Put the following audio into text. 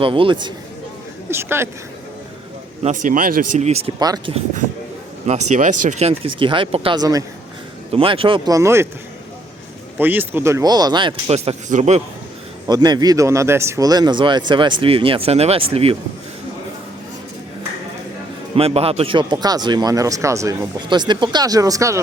Вулиці. І шукайте. У нас є майже всі львівські парки. У нас є весь Шевченківський гай показаний. Тому якщо ви плануєте поїздку до Львова, знаєте, хтось так зробив одне відео на 10 хвилин, називається "Весь Львів". Ні, це не весь Львів. Ми багато чого показуємо, а не розказуємо, бо хтось не покаже, розкаже.